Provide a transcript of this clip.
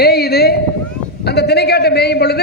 மேயுது. அந்த திணைக்காட்டை மேயும் பொழுது.